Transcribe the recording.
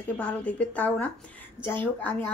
ভালো দেখবে তাও না। যাই হোক, আমি।